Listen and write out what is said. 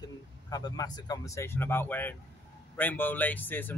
Can have a massive conversation about wearing rainbow laces and